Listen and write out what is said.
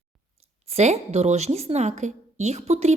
Це дорожні знаки. Їх потрібно.